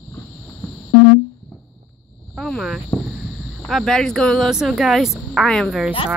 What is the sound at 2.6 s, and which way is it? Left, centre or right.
Speech, centre.